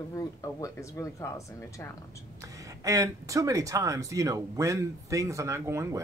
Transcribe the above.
The root of what is really causing the challenge. And too many times, when things are not going well,